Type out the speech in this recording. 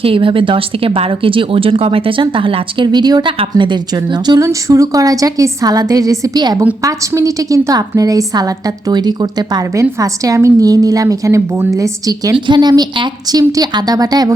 এইভাবে 10 থেকে 12 কেজি ওজন কমাতে চান, তাহলে আজকের ভিডিওটা আপনাদের জন্য। চলুন শুরু করা যাক এই সালাদের রেসিপি এবং 5 মিনিটে কিন্তু আপনারা এই সালাদটা তৈরি করতে পারবেন। ফার্স্টে আমি নিয়ে নিলাম এখানে বোনলেস চিকেন। এখানে আমি 1 চিমটি আদা বাটা এবং